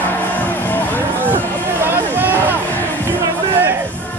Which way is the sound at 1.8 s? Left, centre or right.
Right.